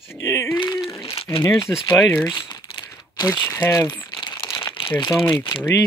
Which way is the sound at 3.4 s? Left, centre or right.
Left.